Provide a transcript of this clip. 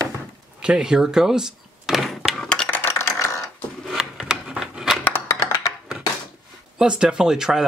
Okay, here it goes. Let's definitely try